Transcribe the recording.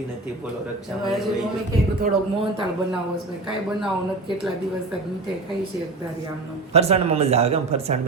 નથી, બોલો, રક્ષાબંધન. હજી મમ્મી કહે કે થોડોક મોહનથાળ બનાવો છે, કાંઈ બનાવો નથી. કેટલા દિવસ તક મીઠાઈ ખાઈ છે એક ધારી આમનો. ફરસાણમાં મજા આવે, કેમ ફરસાણ.